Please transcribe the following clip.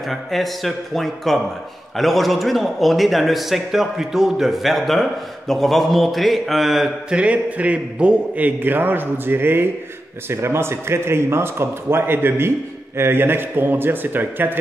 Un S.com. Alors aujourd'hui, on est dans le secteur plutôt de Verdun. Donc on va vous montrer un très très beau et grand, je vous dirais, c'est très très immense comme 3,5. Il y en a qui pourront dire c'est un 4,5.